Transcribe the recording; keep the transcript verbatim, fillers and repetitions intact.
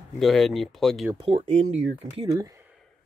Go ahead and you plug your port into your computer.